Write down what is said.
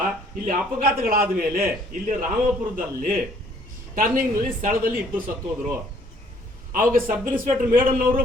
ಇಲ್ಲಿ ಅಪಘಾತಗಳಾದ ಮೇಲೆ ಇಲ್ಲಿ ರಾಮಪುರದಲ್ಲಿ ಟರ್ನಿಂಗ್ನಲ್ಲಿ ಸ್ಥಳದಲ್ಲಿ ಇಬ್ಬರು ಸತ್ತೋದ್ರು. ಆವಾಗ ಸಬ್ ಇನ್ಸ್ಪೆಕ್ಟರ್ ಮೇಡಮ್ನವರು.